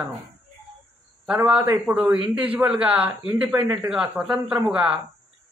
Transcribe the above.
తర్వాత ఇప్పుడు ఇండివిజువల్గా, ఇండిపెండెంట్గా, స్వతంత్రముగా.